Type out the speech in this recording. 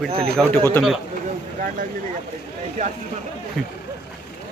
चालली गावठी कोथिंबीर.